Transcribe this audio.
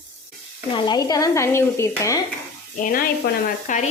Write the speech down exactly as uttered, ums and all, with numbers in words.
நான் லைட்டாக தான் தண்ணி ஊற்றிருக்கேன். ஏன்னா இப்போ நம்ம கறி.